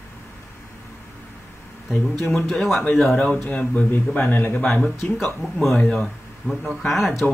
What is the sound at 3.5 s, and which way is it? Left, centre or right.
Speech, left.